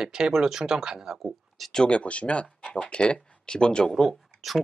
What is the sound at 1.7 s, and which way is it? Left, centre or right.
Speech, left.